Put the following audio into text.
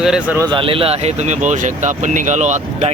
वगैरे सर्व झालेलं आहे, तुम्ही बघू शकता. आपण निघालो आत.